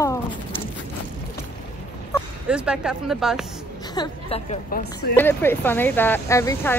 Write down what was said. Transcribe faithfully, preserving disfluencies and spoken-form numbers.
There's Becca from the bus. Becca bus. Isn't it pretty funny that every time